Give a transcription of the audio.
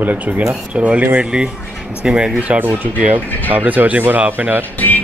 लग चुकी है ना। चलो अल्टीमेटली इसकी मेहंदी स्टार्ट हो चुकी है अब, after searching for half an hour.